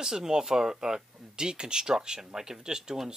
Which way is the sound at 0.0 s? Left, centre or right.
Centre.